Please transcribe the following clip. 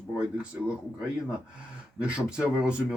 Збройних силах України, не щоб це ви розуміли.